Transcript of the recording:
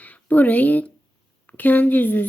Burayı kendi yüzünüz.